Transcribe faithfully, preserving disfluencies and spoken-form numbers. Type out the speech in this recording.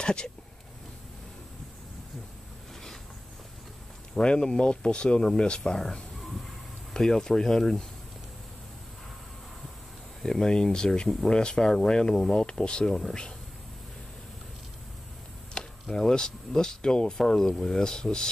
Touch it. Random multiple cylinder misfire. P O three hundred. It means there's misfire in random or multiple cylinders. Now let's let's go further with this. Let's